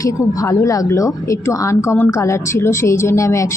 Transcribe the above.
খুব ভালো লাগলো, একটু আনকমন কালার ছিল, সেই জন্য আমি।